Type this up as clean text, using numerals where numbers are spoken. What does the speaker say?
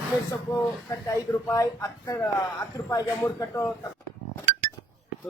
ಸೊಪ್ಪು ಕಟ್ಟು 5 ರೂಪಾಯಿ, 10 ರೂಪಾಯಿಗೆ 3 ಕಟ್ಟು.